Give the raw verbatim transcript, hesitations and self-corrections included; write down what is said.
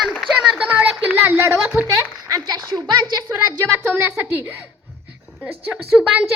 आमचे मर्दमावळे किल्ला लढवत होते आमच्या शिवबांचे स्वराज्य वाचवण्यासाठी, शिवबांचे.